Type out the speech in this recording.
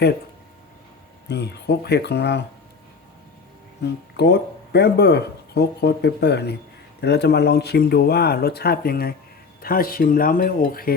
ผ็ด นี่โค้กเผ็ดของเรา Ghost Pepper โค้ก Ghost Pepper นี่เดี๋ยวเราจะมาลองชิมดูว่ารสชาติเป็นยังไง ถ้าชิมแล้วไม่โอเค